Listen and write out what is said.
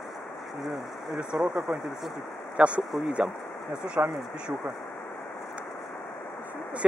Или сурок какой-нибудь, или суслик. Сейчас увидим. Нет, с ушами, пищуха. Все.